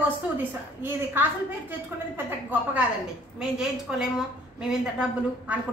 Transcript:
వస్తువు ఇది కాసుల పేరు తెచ్చుకునేది పెద్ద గొప్ప కాదండి. మేము చేయించుకోలేము, మేము ఇంత డబ్బులు అనుకుంటాం.